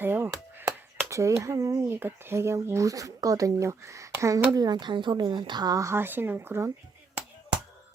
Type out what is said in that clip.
저희 할머니가 되게 무섭거든요. 잔소리란 잔소리는 다 하시는 그런.